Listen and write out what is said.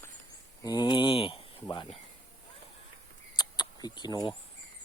นี่บาดนี้ พริกขี้หนู